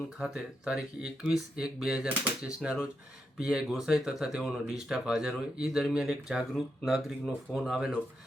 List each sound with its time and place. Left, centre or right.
0.2 s speech: centre